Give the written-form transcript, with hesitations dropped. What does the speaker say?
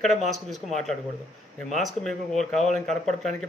ఎక్కడ మాస్క్ తీసుకుని మాట్లాడకూడదు. నేను మాస్క్ మీకు కావాలని కనపడటానికి.